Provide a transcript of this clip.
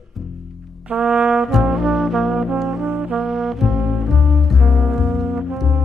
(no speech)